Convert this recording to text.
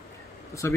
तो सभी।